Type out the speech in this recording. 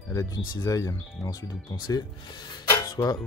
à l'aide d'une cisaille et ensuite vous poncez, soit